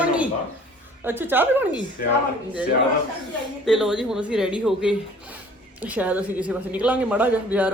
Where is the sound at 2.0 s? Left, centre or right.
Left.